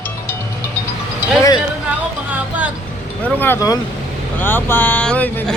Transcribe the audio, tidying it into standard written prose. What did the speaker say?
Guys, meron na ako, pang-apat. Meron ka na, tol? Pang-apat. Uy, may